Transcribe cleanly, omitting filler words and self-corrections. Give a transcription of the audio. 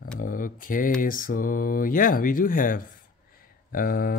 Okay, so yeah, we do have.